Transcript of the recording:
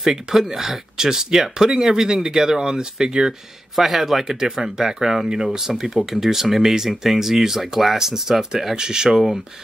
Putting everything together on this figure. If I had like a different background, you know, some people can do some amazing things. They use like glass and stuff to actually show them.